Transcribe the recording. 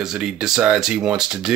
That he decides he wants to do.